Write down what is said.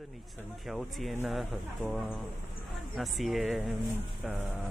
这里整条街呢，很多那些。